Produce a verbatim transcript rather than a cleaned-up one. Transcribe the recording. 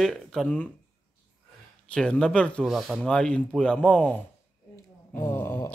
Kan chen na ber tura kan ngai in puia mo.